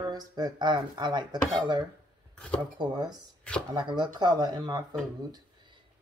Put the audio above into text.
But I like the color, of course. I like a little color in my food.